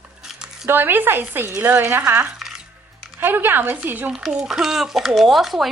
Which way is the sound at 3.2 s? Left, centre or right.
Right.